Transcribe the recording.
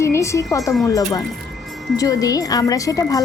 জিনিসই কত মূল্যবান, যদি আমরা সেটা ভালো।